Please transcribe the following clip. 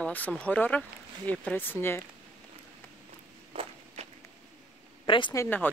Som horor, je presne 1 hodina.